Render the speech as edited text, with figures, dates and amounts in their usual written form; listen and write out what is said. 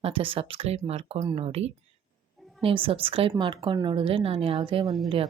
ಮತ್ತು ಸಬ್ಸ್ಕ್ರೈಬ್ ಮಾಡ್ಕೊಂಡು ನೋಡಿ. ನೀವು ಸಬ್ಸ್ಕ್ರೈಬ್ ಮಾಡ್ಕೊಂಡು ನೋಡಿದ್ರೆ ನಾನು ಯಾವುದೇ ಒಂದು ವಿಡಿಯೋ.